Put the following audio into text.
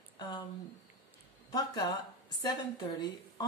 Mpaka 7:30.